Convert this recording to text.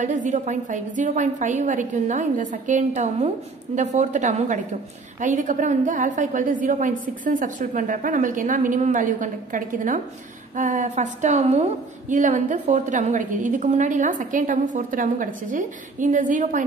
0.5, 0.5 வரைக்கும் தான் இந்த செகண்ட் டேர்மும் இந்த ஃபோர்த் டேர்மும் கிடைக்கும். இதுக்கப்புறம் வந்து ஆல்ஃபா ஈக்குவல் 0.6ன்னு சப்ஸ்டியூட் பண்ணுறப்ப நம்மளுக்கு என்ன மினிமம் வேல்யூ கிடைக்குதுன்னா, ஃபஸ்ட் டேர்மும் இதில் வந்து ஃபோர்த் டேர்மும் கிடைக்கிது. இதுக்கு முன்னாடிலாம் செகண்ட் டேர்மும் ஃபோர்த் டேர்மும் கிடைச்சிச்சு. இந்த 0.